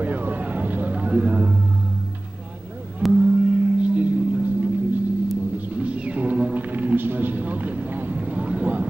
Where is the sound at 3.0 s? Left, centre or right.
Centre.